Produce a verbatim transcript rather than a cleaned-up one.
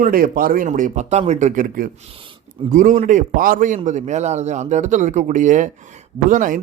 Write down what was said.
குருவனுடைய பார்வை நம்முடைய பத்தாம் வீட்டிற்கு இருக்குது. குருவனுடைய பார்வை என்பது மேலானது. அந்த இடத்துல இருக்கக்கூடிய புதன் ஐந்து.